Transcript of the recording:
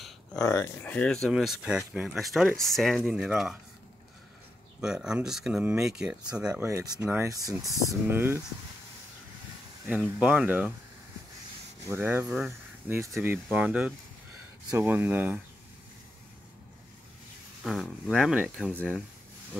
Alright, here's the Miss Pac-Man. I started sanding it off, but I'm just gonna make it so that way it's nice and smooth. And Bondo whatever needs to be bondoed, so when the laminate comes in,